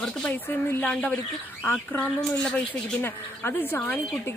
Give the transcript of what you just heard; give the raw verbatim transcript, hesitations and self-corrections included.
അവർക്ക് പൈസ ഒന്നും ഇല്ലാണ്ട് അവർക്ക് ആക്രാന്തൊന്നുമില്ല പൈസയ്ക്ക്. പിന്നെ അത് ജാനിക്കുട്ടിക്ക്.